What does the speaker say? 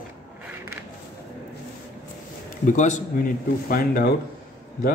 Because we need to find out the